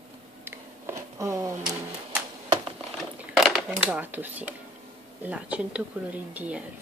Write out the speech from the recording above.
Ho usato, sì, la 100 colori di